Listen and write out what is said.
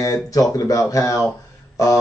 Talking about how.